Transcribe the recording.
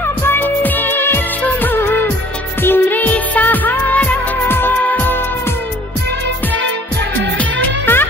बन्ने छु म तिम्रै सहारा।